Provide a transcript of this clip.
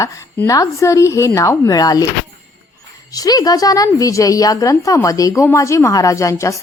नागझरी हे नाव मिळाले. श्री गजानन विजय या ग्रंथामध्ये गोमाजी महाराजांच्या.